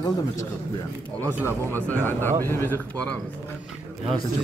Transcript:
Qildimi chiqib bu ham? Olasizlar, bo'lmasa video qilib boramiz.